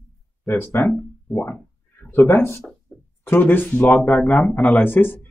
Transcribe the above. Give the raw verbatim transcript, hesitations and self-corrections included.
less than one. So that's through this block diagram analysis.